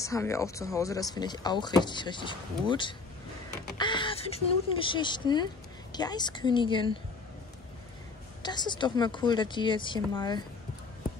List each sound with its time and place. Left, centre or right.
0.0 s speech: centre
8.4 s speech: centre